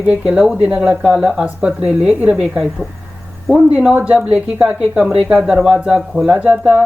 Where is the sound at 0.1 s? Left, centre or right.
Centre.